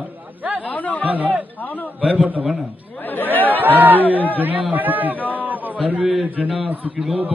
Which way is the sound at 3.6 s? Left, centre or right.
Right.